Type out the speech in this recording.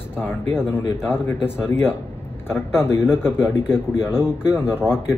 தாண்டி அதனுடைய டார்கெட்டை சரியாக கரெக்டாக அந்த இலக்கை போய் அடிக்கக்கூடிய அளவுக்கு அந்த ராக்கெட்.